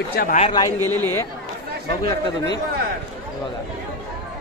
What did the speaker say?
च्या बाहेर लाईन गेलेली आहे, बघू शकता तुम्ही. हे बघा.